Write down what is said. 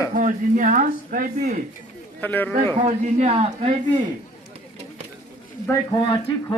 Kho jinia, kaibi. Hello. Daikho jinia, kaibi. Daikho achikho.